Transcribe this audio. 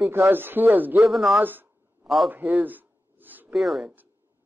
Because He has given us of His Spirit.